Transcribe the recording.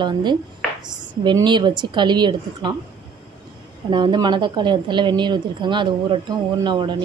வந்து வெந்நீர் வச்சு கழுவி எடுத்துக்கலாம். நான் வந்து மணத்தக்காளி வத்தலில் வெந்நீர் ஊற்றிருக்கேங்க. அது ஊறட்டும். ஊறின உடனே.